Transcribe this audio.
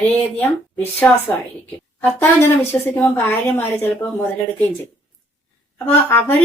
വളരെയധികം വിശ്വാസമായിരിക്കും. ഭർത്താവ് ജനം വിശ്വസിക്കുമ്പോൾ ഭാര്യമാര് ചിലപ്പോൾ മുതലെടുക്കുകയും ചെയ്യും. അപ്പൊ അവര്